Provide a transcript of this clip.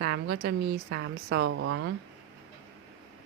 3ก็จะมี32